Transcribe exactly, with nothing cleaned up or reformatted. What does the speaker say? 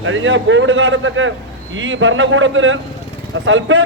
കഴിഞ്ഞ കോവിഡ് കാലത്തൊക്കെ ഈ ഭരണകൂടത്തിന് സൽപ്പേര്.